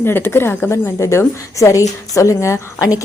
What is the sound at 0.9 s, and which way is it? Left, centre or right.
A woman's voice, left.